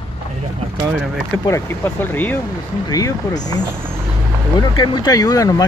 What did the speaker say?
Mira, acá, mira, es que por aquí pasó el río, es un río por aquí. Lo bueno es que hay mucha ayuda, nomás.